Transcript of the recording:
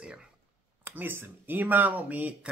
Mislim, imamo mi.